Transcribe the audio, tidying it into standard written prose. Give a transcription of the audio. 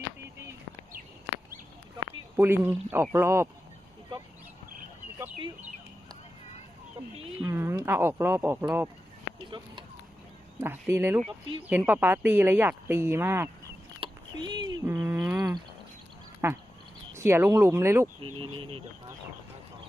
ตีตี ปุรินออกรอบ เอาออกรอบออกรอบ อ่ะตีเลยลูก เห็นป๊าป๊าตีแล้วอยากตีมาก อ่ะ เขี่ยลงหลุมเลยลูก นี่นี่นี่เดี๋ยวป้าสอนป้าสอน